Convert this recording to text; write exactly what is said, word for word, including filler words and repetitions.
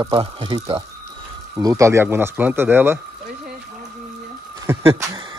Pra ajeitar. Lu tá ali aguando as plantas dela. Oi, gente, bom dia.